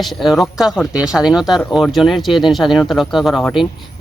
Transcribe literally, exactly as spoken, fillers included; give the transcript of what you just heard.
রক্ষা করতে স্বাধীনতার অর্জনের চেয়ে দেন স্বাধীনতা রক্ষা করা কঠিন।